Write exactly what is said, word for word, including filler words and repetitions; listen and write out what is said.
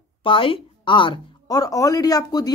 pi are, और already आपको दिया।